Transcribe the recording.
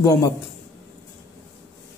Warm up.